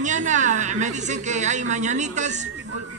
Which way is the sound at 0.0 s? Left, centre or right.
Centre.